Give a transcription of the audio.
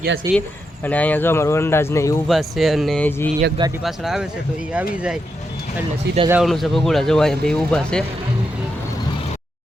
ગયા છીએ અને અહીંયા જો અમારો અંદાજ ને એ ઊભા છે અને હજી એક ગાડી પાછળ આવે છે તો એ આવી જાય એટલે સીધા જવાનું છે ભગુડા. જોવા અહીંયા બે ઊભા છે.